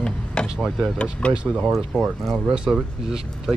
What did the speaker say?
Just like that. That's basically the hardest part. Now the rest of it, you just take